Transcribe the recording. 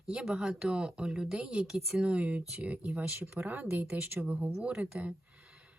Є багато людей, які цінують і ваші поради, і те, що ви говорите.